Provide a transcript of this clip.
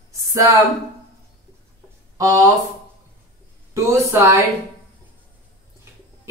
Sum of two side.